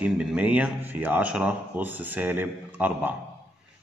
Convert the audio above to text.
من 100 في 10 أس سالب 4.